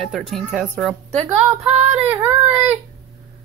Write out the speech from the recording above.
13 casserole. Then go potty, hurry!